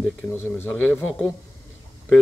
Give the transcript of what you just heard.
De que no se me salga de foco.